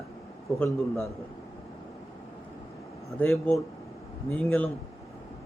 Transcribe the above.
புகழ்ந்துள்ளார்கள். அதேபோல் நீங்களும்.